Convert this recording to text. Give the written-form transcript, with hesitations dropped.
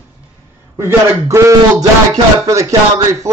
We've got a gold die cut for the Calgary